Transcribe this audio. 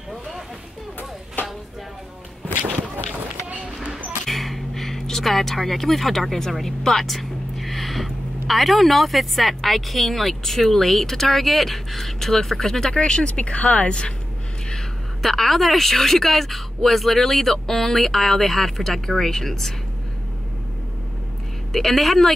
Just got at Target. I can't believe how dark it is already, but I don't know if it's that I came like too late to Target to look for Christmas decorations, because the aisle that I showed you guys was literally the only aisle they had for decorations. And they had like